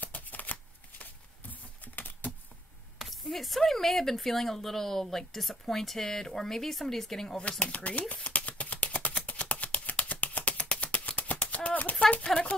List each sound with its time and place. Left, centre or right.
0.0 s shuffling cards: left
1.5 s typing: left
3.0 s speech: centre
7.3 s speech: left
8.1 s a sound: left
12.3 s speech: centre